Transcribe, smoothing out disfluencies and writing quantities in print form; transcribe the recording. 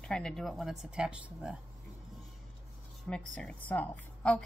Trying to do it when it's attached to the mixer itself.